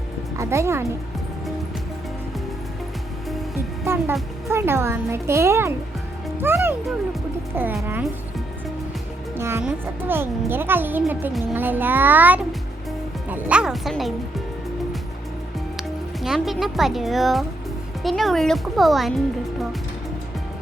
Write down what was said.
അതാ ഞാൻ ഇത്തണ്ടപ്പണ്ട വന്നിട്ടേ ഉള്ളൂ. ഞാൻ അതിന്റെ ഉള്ളിൽ കൂടി കയറാൻ ശ്രമിച്ചു. ഞാനും സത്ത് ഭയങ്കര കളിയുന്നിട്ട് ഞങ്ങളെല്ലാവരും നല്ല രസമുണ്ടായിരുന്നു. ഞാൻ പിന്നെ പരോ ഇതിന്റെ ഉള്ളിലേക്ക് പോവാനുണ്ട് കേട്ടോ.